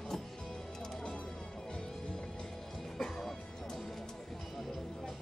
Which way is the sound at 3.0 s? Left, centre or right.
Centre.